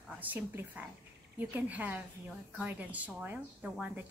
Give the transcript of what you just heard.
Simplify. You can have your garden soil, the one that